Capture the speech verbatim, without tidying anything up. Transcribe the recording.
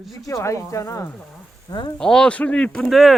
늦게 와 있잖아. 어, 술이 이쁜데.